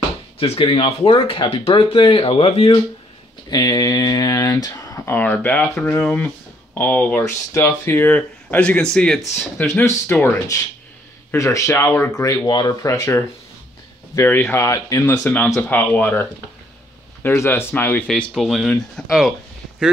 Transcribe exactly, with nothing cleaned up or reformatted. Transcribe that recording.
Just getting off work. Happy birthday. I love you. And our bathroom, all of our stuff here. As you can see, it's there's no storage. Here's our shower, great water pressure. Very hot, endless amounts of hot water. There's a smiley face balloon. Oh,